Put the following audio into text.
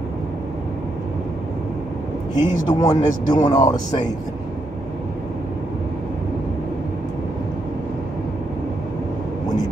He's the one that's doing all the saving. When he